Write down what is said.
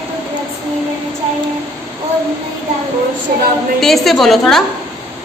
तो ड्रग्स नहीं लेने चाहिए और नहीं दारू और शराब नहीं। तेज से बोलो थोड़ा।